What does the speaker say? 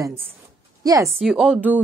Yes, you all do.